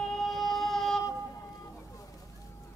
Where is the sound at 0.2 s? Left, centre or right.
Centre.